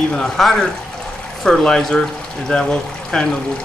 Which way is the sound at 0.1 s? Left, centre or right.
Centre.